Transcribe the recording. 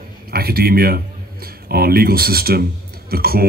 Academia, our legal system, the court.